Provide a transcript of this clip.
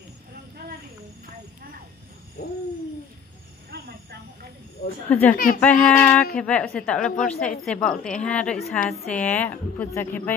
Puja khe pai ha, khe pai se taoh le borsai se baoh te ha, roihsa se puja khe pai.